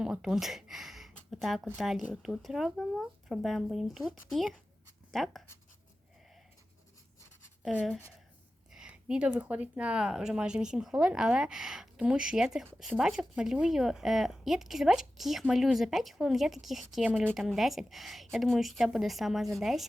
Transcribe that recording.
Отут. Отак от далі отут робимо. Пробембуємо тут і так. Відео виходить на вже майже 8 хвилин, але тому що я цих собачок малюю. Є такі собачки, які їх малюю за 5 хвилин, є таких, які я малюю там 10. Я думаю, що це буде саме за 10.